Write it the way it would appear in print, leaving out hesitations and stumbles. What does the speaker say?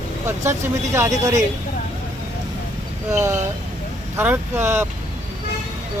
पंचायत समितीचे अधिकारी ठराविक.